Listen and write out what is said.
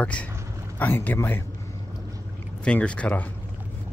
I'm gonna get my fingers cut off.